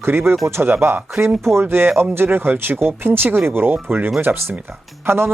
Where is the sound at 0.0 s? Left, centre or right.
Right.